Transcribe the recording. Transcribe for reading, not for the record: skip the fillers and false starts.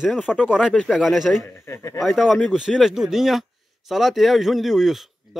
Não faltou coragem pra eles pegar, né, isso aí? Aí tá o amigo Silas, Dudinha, Salatiel e Júnior de Wilson.